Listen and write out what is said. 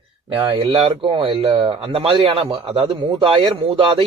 எல்லாருக்கும் அந்த மாதிரியான, அதாவது மூதாயர் மூதாதை.